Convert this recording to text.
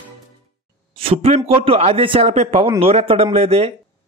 Supreme court ఆదేశాలపై Pawan నోరెత్తడం లేదే.